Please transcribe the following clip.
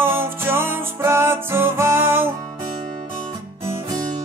Wciąż pracował.